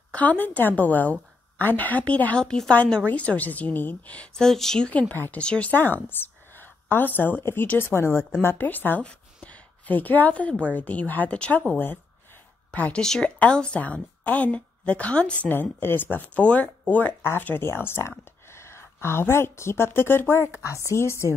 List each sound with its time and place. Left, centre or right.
0.1 s speech: centre
2.4 s a woman's voice: centre
2.7 s a woman's voice: centre
4.5 s a woman's voice: centre
12.7 s a woman's voice: centre
15.4 s a woman's voice: left